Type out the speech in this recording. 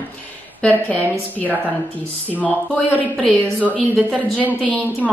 perché mi ispira tantissimo. Poi ho ripreso il detergente intimo.